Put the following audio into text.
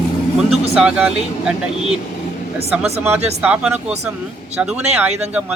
ముందుకు సాగాలి. అండ్ ఈ సమాజ స్థాపన కోసం చదువునే ఆయుధంగా.